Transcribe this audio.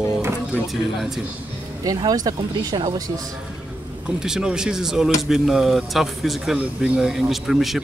2019. Then how is the competition overseas? Competition overseas has always been tough, physical, being an English Premiership.